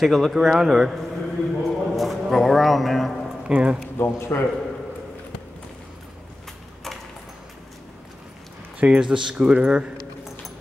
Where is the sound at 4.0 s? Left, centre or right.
Left.